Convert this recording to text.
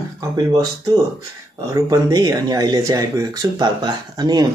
कपिलवस्तु, रूपन्देही अनि अहिले चाहिँ आइपुगेको छु पाल्पा। अनि।